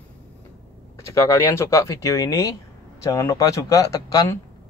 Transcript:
Jika kalian suka video ini, jangan lupa juga tekan.